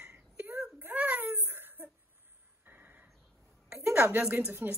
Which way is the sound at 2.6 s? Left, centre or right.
Right.